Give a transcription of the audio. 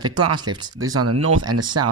The glass lifts, these on the north and the south.